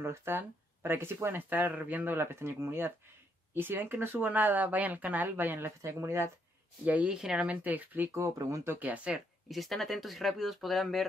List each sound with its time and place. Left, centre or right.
0.0 s speech: right
2.1 s speech: right
5.8 s speech: right
7.1 s speech: centre
7.6 s speech: right
8.4 s speech: right
8.7 s speech: right
9.1 s speech: centre